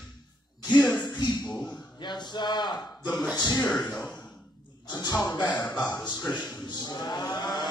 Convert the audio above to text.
Give people Yes, sir. the material to talk bad about us Christians.